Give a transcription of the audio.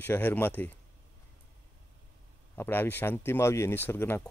શહેરમાંથી આપણે આવી શાંતિમાં આવીએ, નિસર્ગના.